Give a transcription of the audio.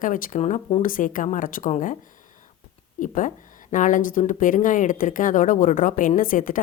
வச்சுக்கணுன்னா பூண்டு சேர்க்காம அரைச்சிக்கோங்க. இப்போ 4-5 துண்டு பெருங்காயம் எடுத்திருக்கேன். அதோட ஒரு ட்ராப் எண்ணெய் சேர்த்துட்டு.